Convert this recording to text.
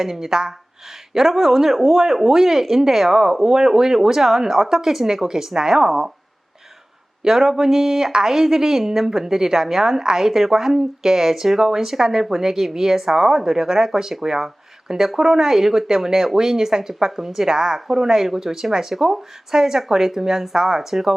입니다. 여러분, 오늘 5월 5일인데요. 5월 5일 오전 어떻게 지내고 계시나요? 여러분이 아이들이 있는 분들이라면 아이들과 함께 즐거운 시간을 보내기 위해서 노력을 할 것이고요. 근데 코로나19 때문에 5인 이상 집합 금지라 코로나19 조심하시고 사회적 거리 두면서 즐거운